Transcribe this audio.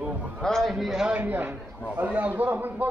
هاي هي، هاي هي الغرف من فوق.